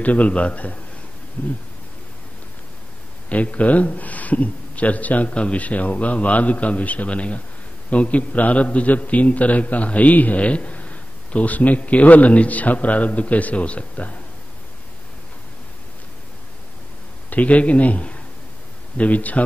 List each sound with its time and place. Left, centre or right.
0.0 s a man's voice: left
3.3 s a man's voice: left
17.3 s a man's voice: left